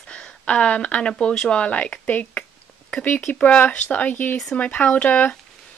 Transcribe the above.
And a Bourjois like big kabuki brush that I use for my powder.